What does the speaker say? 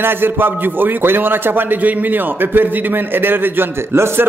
Ménagère Pape Diouf o wi ko ene wona 50 millions ɓe perdi ɗumen e ɗeɗo jonte.